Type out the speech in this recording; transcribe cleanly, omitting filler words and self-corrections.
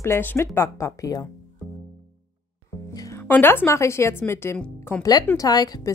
Blech mit Backpapier. Und das mache ich jetzt mit dem kompletten Teig, bis